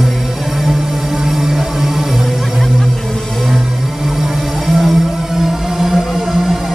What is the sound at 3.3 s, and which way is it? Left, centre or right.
Music, centre.